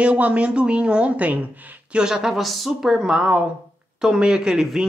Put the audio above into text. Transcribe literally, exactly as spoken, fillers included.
O amendoim ontem, que eu já tava super mal, tomei aquele vinho.